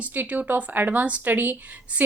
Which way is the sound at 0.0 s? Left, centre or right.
Right.